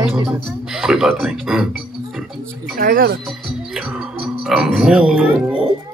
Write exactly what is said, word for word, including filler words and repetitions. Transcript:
कोई बात नहीं। वो।